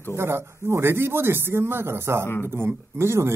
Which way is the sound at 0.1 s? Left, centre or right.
Right.